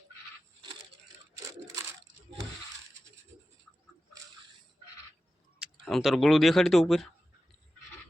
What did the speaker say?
આમ તારું ગળું દેખાડી તો ઉપર.